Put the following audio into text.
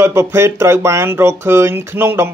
ប្រភេទត្រូវបានរកឃើញក្នុងតំ